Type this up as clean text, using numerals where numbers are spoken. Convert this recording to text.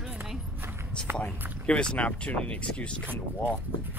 Really nice. It's fine. Give us an opportunity and excuse to come to Wall.